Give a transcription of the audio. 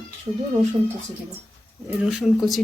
শুধু রসুন কুচি দিব। রসুন কুচি।